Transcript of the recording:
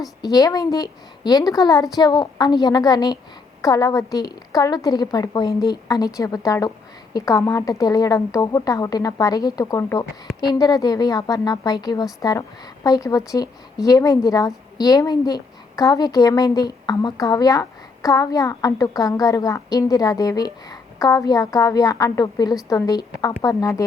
ఏమైంది, ఎందుకు అలా అరిచావు అని అనగానే కళావతి కళ్ళు తిరిగి పడిపోయింది అని చెబుతాడు. ఇక ఆ మాట తెలియడంతో హుటాహుటిన పరిగెత్తుకుంటూ ఇందిరాదేవి అపర్ణ పైకి వస్తారు. పైకి వచ్చి ఏమైంది రాజ్, ఏమైంది, కావ్యకి ఏమైంది, అమ్మ కావ్య కావ్య అంటూ కంగారుగా ఇందిరాదేవి కావ్య కావ్య అంటూ పిలుస్తుంది అపర్ణాదేవి.